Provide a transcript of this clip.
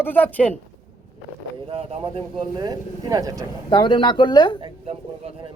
কত যাচ্ছেন? এটা দামাদামি করলে 3000 টাকা। দামাদামি না করলে? একদম কোনো কথা নাই।